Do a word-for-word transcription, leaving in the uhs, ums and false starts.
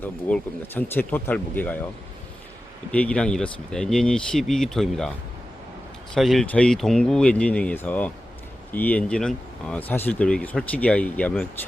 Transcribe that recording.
더 무거울 겁니다. 전체 토탈 무게가요. 배기량이 이렇습니다. 엔진이 십이 기통입니다. 사실 저희 동구 엔지니어링에서 이 엔진은 어, 사실대로 얘기, 솔직히 얘기하면.